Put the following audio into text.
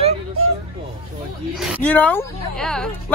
You know? Yeah.